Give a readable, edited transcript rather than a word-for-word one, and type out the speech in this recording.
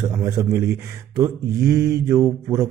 हमारे सब मिल गई। तो ये जो पूरा।